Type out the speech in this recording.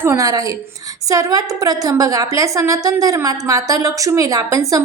होणार आहे. सर्वात प्रथम बघा, आपल्या सनातन धर्मात माता लक्ष्मीला आपण.